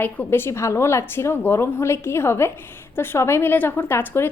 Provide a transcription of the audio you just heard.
খুব বেশি ভালোও লাগছিল। গরম হলে কি হবে, তো সবাই মিলে যখন কাজ করি।